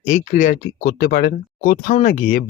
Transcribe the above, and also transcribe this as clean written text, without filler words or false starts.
এই ক্রিয়াটি করতে পারেন। কোথাও না গিয়ে।